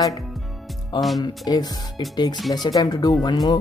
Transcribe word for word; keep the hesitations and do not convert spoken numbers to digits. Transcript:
Um, if it takes lesser time to do one move.